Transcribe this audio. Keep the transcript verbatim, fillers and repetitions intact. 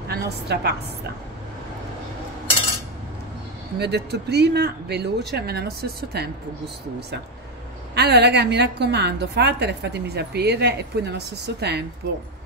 La nostra pasta. Come ho detto prima, veloce ma nello stesso tempo gustosa. Allora raga, mi raccomando, fatela e fatemi sapere, e poi nello stesso tempo.